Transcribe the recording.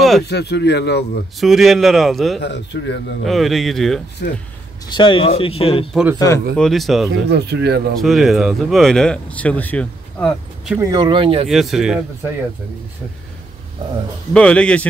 İşte Suriyeli aldı. Suriyeliler aldı. He, Suriyeliler aldı. Öyle gidiyor. İşte, Çay, şeker. Polis aldı. Polis aldı. Şunu da Suriyeli aldı. Suriyeli aldı. Böyle çalışıyor. Ha, kimin yorgan getiriyor? Getiriyor. Neredeyse getiriyor. İşte. Ha. Böyle geçin.